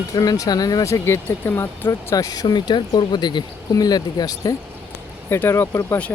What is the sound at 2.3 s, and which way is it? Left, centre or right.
Speech, left.